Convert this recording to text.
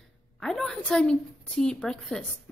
I don't have time to eat breakfast.